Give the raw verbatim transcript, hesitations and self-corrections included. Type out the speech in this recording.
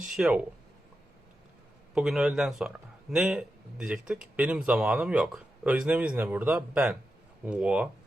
Xiao. Bugün öğleden sonra. Ne diyecektik? Benim zamanım yok. Öznemiz ne burada? Ben. 我。